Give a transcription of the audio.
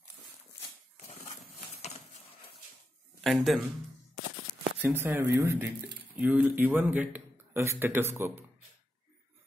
And then, since I have used it, you will even get a stethoscope.